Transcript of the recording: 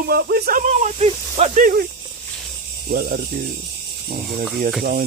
Ma fis samawati wal ardi. Wal ardi. Lagi yasma'u.